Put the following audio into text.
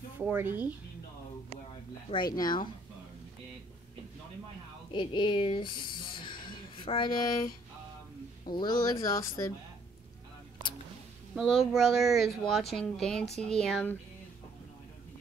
40 right now. It is Friday. A little exhausted. My little brother is watching Dan CDM.